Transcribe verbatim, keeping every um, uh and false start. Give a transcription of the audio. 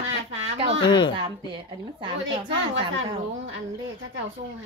ห้าสาม เก้า เนาะ ห้าสามเตะอันนี้มันสาม เลข เก้าห้า ซ่องว่าสั่น สามเก้า ลงอันเลขเขาเจ้าส่ง